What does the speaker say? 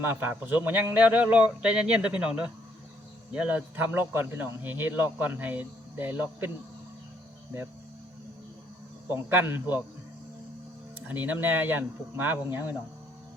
มาฝากผสมกันยังเดี๋ยวรอใจเย็นๆเด้อพี่น้องเด้อ เดี๋ยวเราทำล็อกก่อนพี่น้องให้เฮ็ดล็อกก่อนให้ได้ล็อกเป็น แบบ ป้องกันพวก อันนี้น้ำแน่ยันพวกหมาพวกหยังพี่น้อง